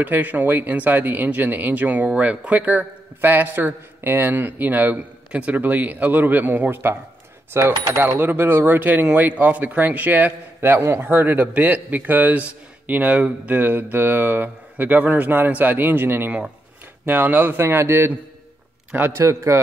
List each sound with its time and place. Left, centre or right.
0.0 s a man's voice: right
19.1 s speech: right